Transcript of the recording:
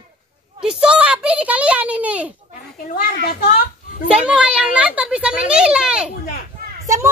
Disuap ini kalian ini. Karena keluarga toh. Semua yang nonton bisa menilai. Semua.